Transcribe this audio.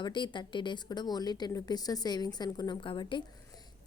కాబట్టి ఈ 30 డేస్ కూడా ఓన్లీ 10 రూపీస్తో సేవింగ్స్ అనుకున్నాం కాబట్టి.